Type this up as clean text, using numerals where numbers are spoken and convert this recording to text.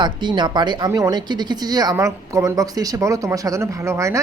লাগতেই না পারে। আমি অনেককে দেখেছি যে আমার কমেন্ট বক্সে এসে বলো তোমার সাজানো ভালো হয় না।